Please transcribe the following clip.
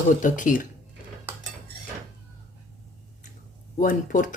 होतं खीर. 1/4.